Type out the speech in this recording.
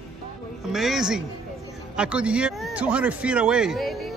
Amazing. I could hear 200 feet away.